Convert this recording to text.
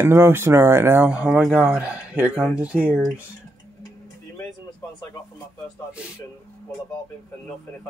Emotional right now. Oh my god. Here comes the tears. The amazing response I got from my first audition will have all been for nothing if I